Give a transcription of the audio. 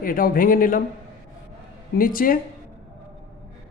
এটাও ভেঙে নিলাম। নিচে।